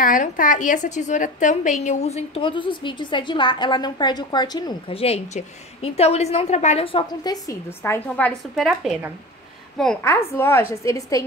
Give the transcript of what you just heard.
Tá? E essa tesoura também eu uso em todos os vídeos, é de lá, ela não perde o corte nunca, gente. Então, eles não trabalham só com tecidos, tá? Então, vale super a pena. Bom, as lojas, eles têm